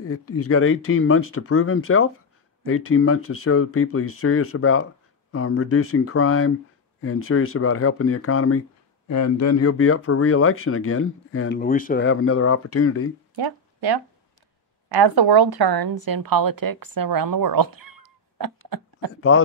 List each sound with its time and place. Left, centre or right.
0.0 s speech: left
13.4 s a woman's voice: right
18.7 s a sound: right